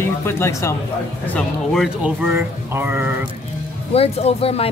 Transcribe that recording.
You put like some words over our Words over my.